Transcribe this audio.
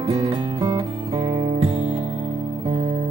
(no speech)